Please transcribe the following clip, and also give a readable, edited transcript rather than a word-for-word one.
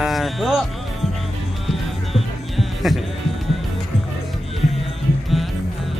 Bu.